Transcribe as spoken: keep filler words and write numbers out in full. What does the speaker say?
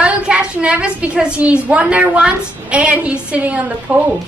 Helio Castroneves because he's won there once and he's sitting on the pole.